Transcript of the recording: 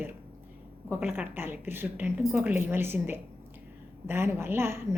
ఇంకొకళ్ళు కట్టాలి. పిరిసుట్టు అంటే ఇంకొకళ్ళు వేయవలసిందే. దానివల్ల.